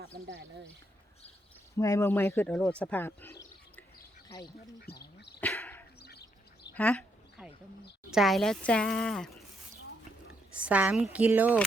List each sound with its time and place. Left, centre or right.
1.7 s speech: centre
4.8 s duck: left
5.4 s a sound: centre
6.0 s duck: left
6.7 s a sound: centre
8.1 s a woman's voice: centre
10.5 s a woman's voice: centre